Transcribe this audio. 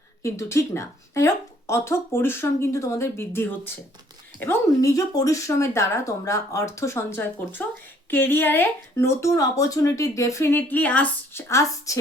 কিন্তু ঠিক না। যাই হোক, অথক পরিশ্রম কিন্তু তোমাদের বৃদ্ধি হচ্ছে এবং নিজ পরিশ্রমের দ্বারা তোমরা অর্থ সঞ্চয় করছো। কেরিয়ারে নতুন অপরচুনিটি ডেফিনেটলি আসছে।